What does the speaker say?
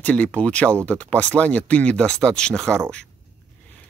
Получал вот это послание: ты недостаточно хорош.